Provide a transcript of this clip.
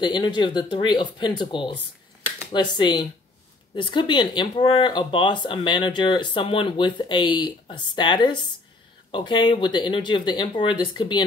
The energy of the Three of Pentacles. Let's see. This could be an emperor, a boss, a manager, someone with a status, okay, with the energy of the emperor. This could be an